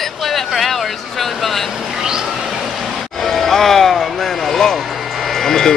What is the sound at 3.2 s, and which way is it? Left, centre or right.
Speech, centre.